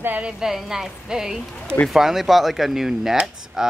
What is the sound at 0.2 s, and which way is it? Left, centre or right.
Speech, centre.